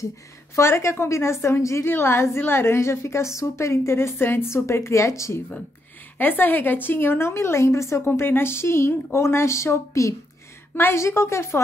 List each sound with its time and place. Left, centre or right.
0.6 s a woman's voice: left
6.1 s a woman's voice: left